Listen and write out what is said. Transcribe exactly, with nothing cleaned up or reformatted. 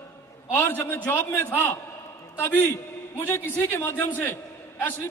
और जब मैं जॉब में था तभी मुझे किसी के माध्यम से।